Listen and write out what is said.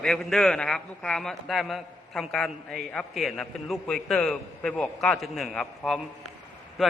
Xpander นะครับ ลูกค้ามาได้มาทำการไออัปเกรดนะเป็นลูกโปรเจคเตอร์ไปบวก 9.1 ครับ พร้อม ด้วย